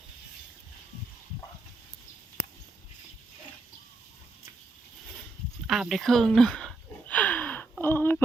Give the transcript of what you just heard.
อาบได้ครึ่งหนึ่ง โอ้ย